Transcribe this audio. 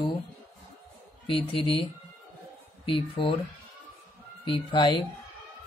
P3, P4, P5।